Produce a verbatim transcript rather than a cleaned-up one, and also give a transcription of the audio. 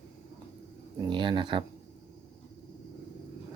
อย่างเงี้ยนะครับ